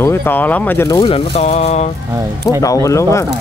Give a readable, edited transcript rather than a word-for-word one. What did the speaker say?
Núi to lắm, ở trên núi là nó to hút đầu mình luôn á.